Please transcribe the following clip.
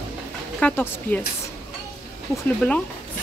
14 pièces. وفي ال blanc.